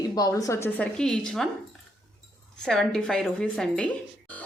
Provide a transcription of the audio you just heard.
ఈ బౌల్స్ వచ్చేసరికి each one 75 rupees అండి.